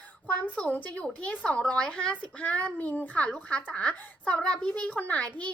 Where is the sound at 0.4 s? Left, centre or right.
Centre.